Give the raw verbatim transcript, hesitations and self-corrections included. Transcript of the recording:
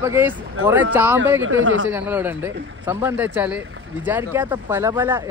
അപ്പൊ ഗൈസ്, കുറെ ചാമ്പൽ കിട്ടിയ ശേഷം ഞങ്ങൾ ഇവിടെ ഉണ്ട്. സംഭവം എന്താ വെച്ചാല് വിചാരിക്കാത്ത പല പല.